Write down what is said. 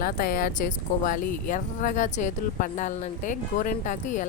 తయారు చేసుకోవాలి, ఎర్రగా చేతులు పండాలంటే గోరింటాకు ఎలా.